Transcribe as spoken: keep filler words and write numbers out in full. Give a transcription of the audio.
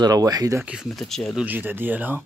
شجرة واحدة كيف ما تتشاهدوا الجذع ديالها.